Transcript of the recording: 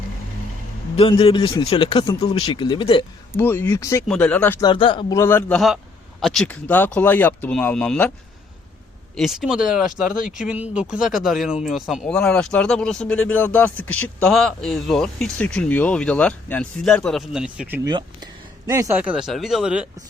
Döndürebilirsiniz. Şöyle kasıntılı bir şekilde. Bir de bu yüksek model araçlarda buralar daha açık. Daha kolay yaptı bunu Almanlar. Eski model araçlarda, 2009'a kadar yanılmıyorsam olan araçlarda burası böyle biraz daha sıkışık, daha zor. Hiç sökülmüyor o vidalar. Yani sizler tarafından hiç sökülmüyor. Neyse arkadaşlar, vidaları